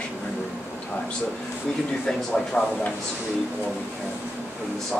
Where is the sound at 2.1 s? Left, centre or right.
Centre.